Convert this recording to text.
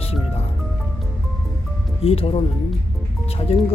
있습니다. 이 도로는 자전거